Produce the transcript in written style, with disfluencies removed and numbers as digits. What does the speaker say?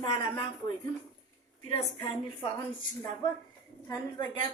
Menemen koydum. Biraz peynir falan içinde var. Peynir de gel.